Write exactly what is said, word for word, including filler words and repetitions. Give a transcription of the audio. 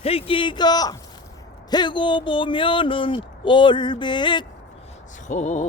세기가 되고 보면은 월백.